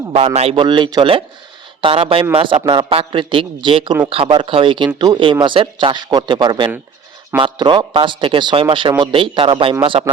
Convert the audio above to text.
বা নাই বললেই চলে। তারাবাইম মাছ আপনারা প্রাকৃতিক যে কোনো খাবার খাওয়িয়ে কিন্তু এই মাছের চাষ করতে পারবেন। মাত্র 5 থেকে 6 মাসের মধ্যেই তারাবাইম মাছ আপনারা।